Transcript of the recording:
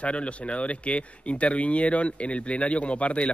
Los senadores que intervinieron en el plenario como parte de la